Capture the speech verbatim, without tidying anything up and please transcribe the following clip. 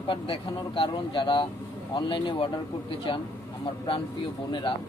দেখানোর কারণ, যারা অনলাইনে অর্ডার করতে চান আমার প্রাণপ্রিয় বোনেরা।